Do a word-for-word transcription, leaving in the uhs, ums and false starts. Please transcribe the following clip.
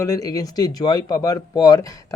দলের এগেনস্টে জয় পাবার পর।